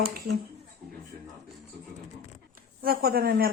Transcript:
Skupiam się na tym, co przede mną. Zakładamy miarkę.